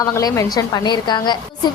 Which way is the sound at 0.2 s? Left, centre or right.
Centre.